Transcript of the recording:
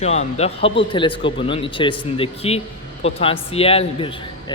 Şu anda Hubble teleskobunun içerisindeki potansiyel bir